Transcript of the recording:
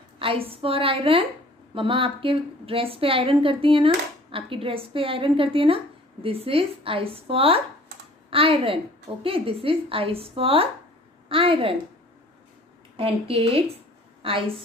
I is for iron. मम्मा आपके dress पे iron करती है ना, आपकी ड्रेस पे आयरन करती है ना। This is I is for iron. Okay, this is I is for iron. And kids, I is